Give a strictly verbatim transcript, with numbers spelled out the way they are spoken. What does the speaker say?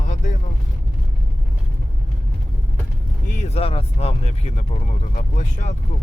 Годину. І зараз нам необхідно повернути на площадку.